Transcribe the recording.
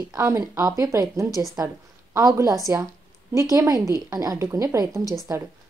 ఆమెను ఆపే ప్రయత్నం చేస్తాడు. ఆగులాస్య, నీకేమైంది అని అడ్డుకునే ప్రయత్నం చేస్తాడు.